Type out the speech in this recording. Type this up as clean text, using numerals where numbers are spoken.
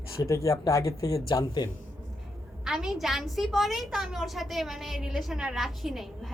সেটা কি আপনি আগে থেকে জানতেন? আমি জানছি পরেই তো আমি ওর সাথে মানে রিলেশন আর রাখি নাই।